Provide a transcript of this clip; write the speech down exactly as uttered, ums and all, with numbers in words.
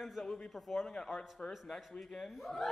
That we'll be performing at Arts First next weekend.